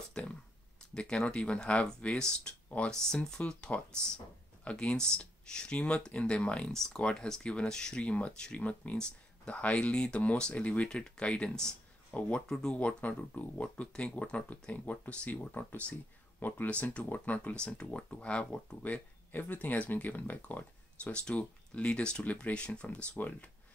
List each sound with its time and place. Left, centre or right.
0.2 s speech: centre
6.7 s speech: centre
8.9 s a sound: centre
9.5 s speech: left